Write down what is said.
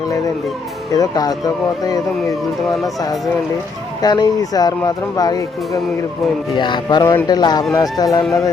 లేదండి. ఏదో కాస్త కోత ఏదో మిగులుతామన్న సహజం అండి. కానీ ఈసారి మాత్రం బాగా ఎక్కువగా మిగిలిపోయింది. వ్యాపారం అంటే లాభ నష్టాలు అన్నది.